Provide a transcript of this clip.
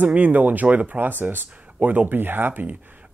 Doesn't mean they'll enjoy the process or they'll be happy.